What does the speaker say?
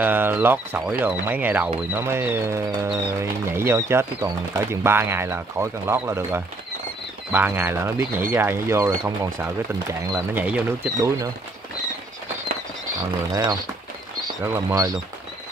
Lót sỏi rồi mấy ngày đầu thì nó mới nhảy vô chết, chứ còn cỡ chừng 3 ngày là khỏi cần lót là được rồi. 3 ngày là nó biết nhảy ra nhảy vô rồi, không còn sợ cái tình trạng là nó nhảy vô nước chết đuối nữa. Mọi người thấy không? Rất là mê luôn.